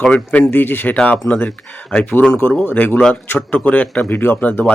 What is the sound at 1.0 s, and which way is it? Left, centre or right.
Speech, centre.